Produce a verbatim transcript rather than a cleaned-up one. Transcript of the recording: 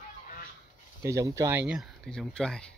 Cây giống choai nhá, cây giống choai.